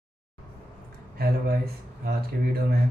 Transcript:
Hello guys, आज के video में।